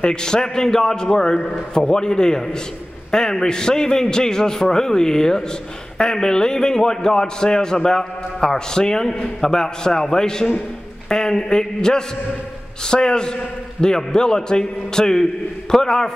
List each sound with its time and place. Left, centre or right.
0.0 s a man's voice: centre